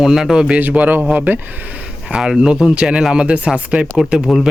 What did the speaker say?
ওড়নাটাও বেশ বড় হবে। আর নতুন চ্যানেল আমাদের সাবস্ক্রাইব করতে ভুলবেন।